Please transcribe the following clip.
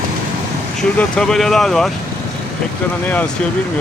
Şurada tabelalar var. Ekrana ne yansıyor bilmiyorum.